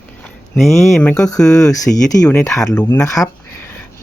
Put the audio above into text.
นี่มันก็คือสีที่อยู่ในถาดหลุมนะครับ